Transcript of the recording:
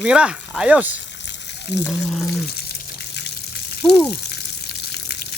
Mira, ayos. Woo.